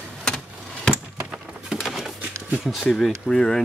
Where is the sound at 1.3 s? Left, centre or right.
Centre.